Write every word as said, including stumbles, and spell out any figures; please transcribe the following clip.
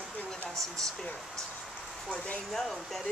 Here with us in spirit, for they know that.